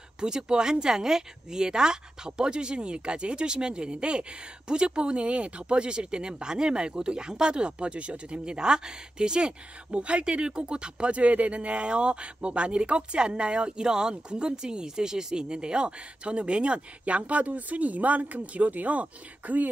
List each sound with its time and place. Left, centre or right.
0.2 s speech: centre
17.0 s speech: right